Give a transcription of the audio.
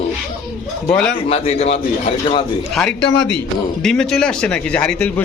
Broiler মাদি, এটা মাদি, হাড়িটা মাদি। হাড়িটা মাদি। ডিমে চলে আসছে নাকি যে হাড়িতে?